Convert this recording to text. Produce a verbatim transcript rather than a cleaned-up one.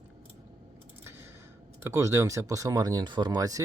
Також дивимося по сумарній інформації.